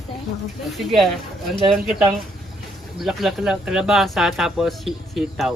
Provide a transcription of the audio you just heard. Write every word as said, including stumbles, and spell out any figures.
Sige, andalan kitang bulaklak kalabasa tapos si- sitaw.